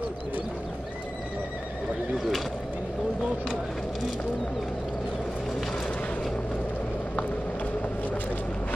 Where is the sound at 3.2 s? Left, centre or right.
Right.